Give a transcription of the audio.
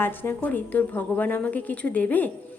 কাজ না করি তোর ভগবান আমাকে কিছু দেবে?